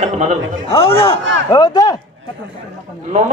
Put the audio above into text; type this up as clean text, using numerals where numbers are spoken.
ಮೊದಲು. ಹೌದಾ? ಹೌದಾ?